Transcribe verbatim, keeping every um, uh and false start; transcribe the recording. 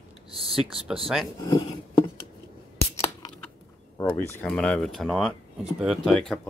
Six percent. Robbie's coming over tonight. His birthday a couple